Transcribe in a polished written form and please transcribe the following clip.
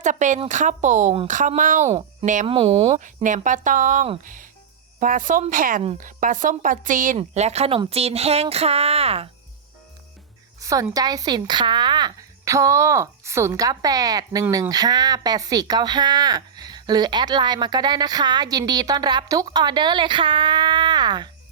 จะเป็นข้าวโป่ง ข้าวเม่า แหนมหมู แหนมปลาตอง ปลาส้มแผ่น ปลาส้มปลาจีน และขนมจีนแห้งค่ะ สนใจสินค้า โทร 0981158495 หรือ add ไลน์มาก็ได้นะคะ ยินดีต้อนรับทุกออเดอร์เลยค่ะ